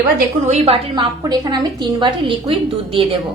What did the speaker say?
এবার দেখুন ওই বাটির মাপ করে এখানে আমি 3 বাটি লিকুইড দুধ দিয়ে দেবো।